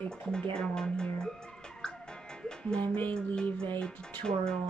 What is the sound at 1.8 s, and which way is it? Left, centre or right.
Music, centre.